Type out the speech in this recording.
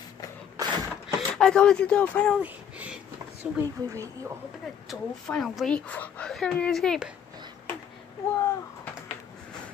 I got the door finally. So wait, wait, wait. You open the door finally. Can we escape? Whoa.